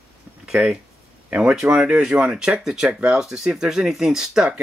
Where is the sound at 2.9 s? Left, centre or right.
Right.